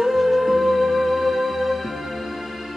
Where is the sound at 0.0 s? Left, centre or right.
Centre.